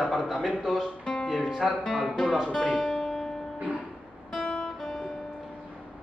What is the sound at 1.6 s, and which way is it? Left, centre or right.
Speech, centre.